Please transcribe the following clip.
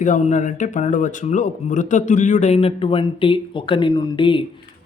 ఉన్నాడంటే 12వ వచనంలో ఒక మృతతుల్యుడైనటువంటి ఒకని నుండి.